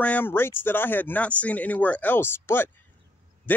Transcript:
Rates that I had not seen anywhere else, but they